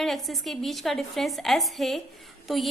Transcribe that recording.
Axis के बीच का difference s है, तो ये।